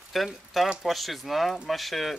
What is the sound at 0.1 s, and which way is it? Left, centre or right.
Speech, centre.